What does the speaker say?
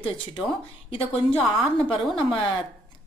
வச்சுட்டோம். இதை கொஞ்சம் ஆறுன பிறகு நம்ம